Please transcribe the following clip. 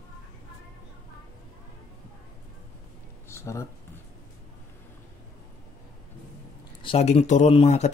Sarap. Saging turon mga.